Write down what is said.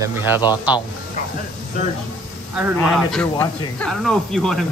Then we have Kaung. Serge, I heard what happened. And if you're watching. I don't know if you want to.